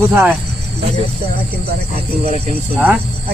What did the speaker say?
কোথায়? হ্যাঁ?